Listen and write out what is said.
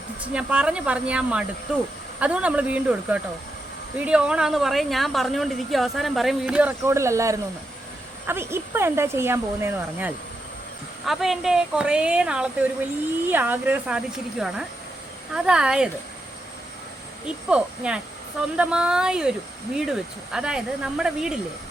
ഞാൻ പറഞ്ഞ് പറഞ്ഞ് ഞാൻ മടുത്തു. അതുകൊണ്ട് നമ്മൾ വീണ്ടും എടുക്കും കേട്ടോ. വീഡിയോ ഓണാന്ന് പറയും, ഞാൻ പറഞ്ഞുകൊണ്ടിരിക്കും, അവസാനം പറയും വീഡിയോ റെക്കോർഡിലല്ലായിരുന്നു എന്ന്. അപ്പോൾ ഇപ്പം എന്താ ചെയ്യാൻ പോകുന്നതെന്ന് പറഞ്ഞാൽ, അപ്പോൾ എന്റെ കുറേ നാളത്തെ ഒരു വലിയ ആഗ്രഹം സാധിച്ചിരിക്കുകയാണ്. അതായത് ഇപ്പോൾ ഞാൻ സ്വന്തമായി ഒരു വീട് വെച്ചു. അതായത് നമ്മുടെ വീടില്ലേ,